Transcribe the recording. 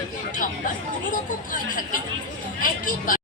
ঠকবার কোনো রকম ভয় থাকবে না। একেবারে।